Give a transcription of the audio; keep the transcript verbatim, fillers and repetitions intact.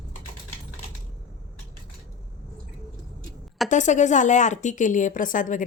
आता सगळं झालंय, आरती केली आहे, प्रसाद वगैरे.